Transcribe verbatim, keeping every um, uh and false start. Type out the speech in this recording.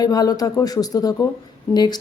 ভালো থাকো, সুস্থ থাকো। নেক্সট।